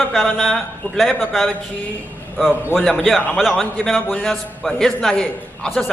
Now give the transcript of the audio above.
पत्रकारांना कुठल्याही प्रकारची बोलल्या म्हणजे आम्हाला ऑन कॅमेरा बोलण्यास हेच नाही असं.